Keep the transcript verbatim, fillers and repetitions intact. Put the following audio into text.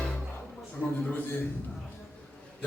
Шановні друзі,